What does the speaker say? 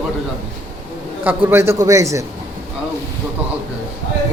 কাকুর বাড়িতে কবে আইছেন? গতকালকে।